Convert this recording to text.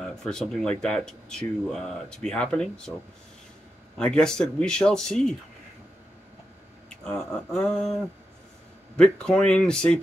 For something like that to be happening. So I guess that we shall see. Bitcoin.